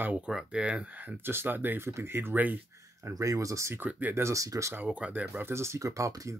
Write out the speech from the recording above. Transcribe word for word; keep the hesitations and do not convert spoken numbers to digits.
Skywalker out there, and just like they flipping hid Rey, and Rey was a secret. Yeah, there's a secret Skywalker out there, bro. There's a secret Palpatine.